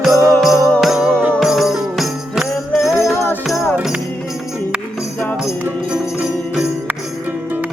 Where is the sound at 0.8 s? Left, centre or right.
Centre.